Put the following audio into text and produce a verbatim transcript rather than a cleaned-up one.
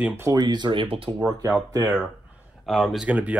The employees are able to work out there um, is gonna be